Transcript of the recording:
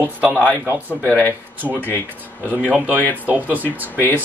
Hat es dann auch im ganzen Bereich zugelegt. Also wir haben da jetzt 78 PS.